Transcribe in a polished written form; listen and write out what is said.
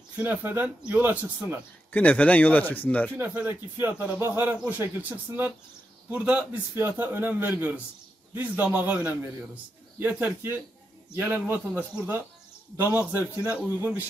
Künefeden yola çıksınlar. Künefeden yola çıksınlar. Künefedeki fiyatlara bakarak o şekil çıksınlar. Burada biz fiyata önem vermiyoruz. Biz damağa önem veriyoruz. Yeter ki gelen vatandaş burada damak zevkine uygun bir